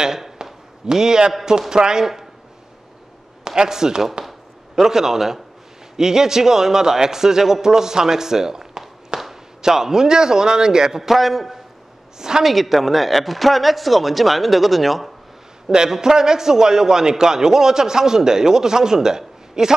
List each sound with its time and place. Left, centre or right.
0.0 s a sound: centre
0.9 s a man's voice: right
3.4 s a man's voice: right
9.1 s a sound: right
9.6 s a man's voice: centre
11.0 s speech: centre
12.2 s a man's voice: right
12.4 s speech: centre
15.9 s a man's voice: right